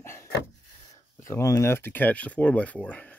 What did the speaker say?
But they're long enough to catch the 4x4.